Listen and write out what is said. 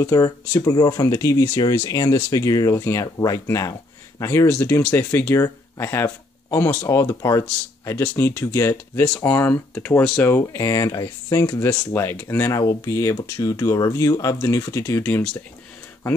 Luthor, Supergirl from the TV series, and this figure you're looking at right now. Now here is the Doomsday figure. I have almost all of the parts. I just need to get this arm, the torso, and I think this leg, and then I will be able to do a review of the New 52 Doomsday. On